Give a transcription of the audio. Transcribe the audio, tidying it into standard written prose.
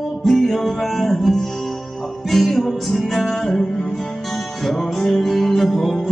Be alright. I'll be home tonight. Coming home.